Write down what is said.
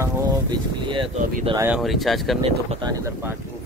हूँ बीच के लिए, तो अभी इधर आया हूँ रिचार्ज करने, तो पता नहीं इधर पार्किंग।